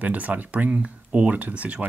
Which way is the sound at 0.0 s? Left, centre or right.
Right.